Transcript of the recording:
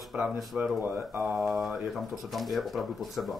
Správně své role a je tam to, co tam je opravdu potřeba.